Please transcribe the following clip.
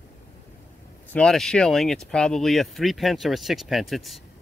It's not a shilling, it's probably a threepence or a sixpence. It's